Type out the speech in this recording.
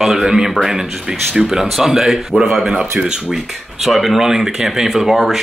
Other than me and Brandon just being stupid on Sunday, what have I been up to this week? So I've been running the campaign for the barbershop.